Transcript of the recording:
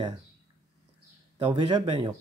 Então veja bem, ó,